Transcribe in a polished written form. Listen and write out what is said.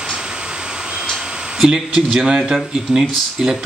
Electric generator, it needs